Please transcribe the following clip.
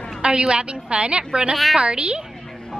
Are you having fun at Brenna's party?